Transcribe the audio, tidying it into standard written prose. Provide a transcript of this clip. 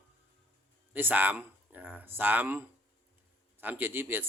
ได้3 3 3 7 21